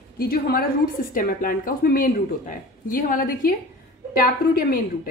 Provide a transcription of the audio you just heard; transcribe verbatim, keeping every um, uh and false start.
कि जो हमारा रूट सिस्टम है प्लांट का, उसमें मेन रूट होता है। ये हमारा देखिए टैप रूट या मेन रूट है।